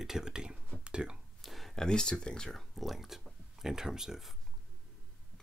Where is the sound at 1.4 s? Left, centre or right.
Centre.